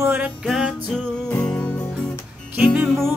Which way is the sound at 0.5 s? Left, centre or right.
Centre.